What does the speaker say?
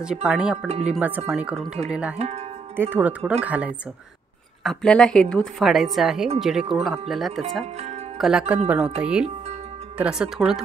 जे पाणी आपण लिंबाचं पाणी करून ठेवलेलं आहे ते थोडं थोडं घालायचं. आपल्याला हे दूध फाडायचं आहे जेणेकरून आपल्याला त्याचा कलाकंद बनवता येईल. तर असं थोडं.